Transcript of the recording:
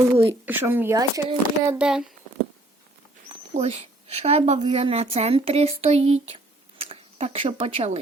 Що м'яч вже де. Ось шайба вже на центрі стоїть. Так що почали.